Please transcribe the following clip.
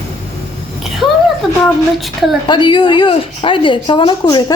Sonra da damla çikolata. Hadi yoğur yoğur. Haydi tavana kuvvet.